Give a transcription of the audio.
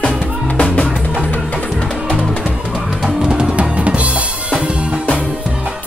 (no speech)